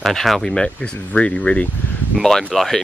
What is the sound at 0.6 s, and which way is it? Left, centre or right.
Speech, left.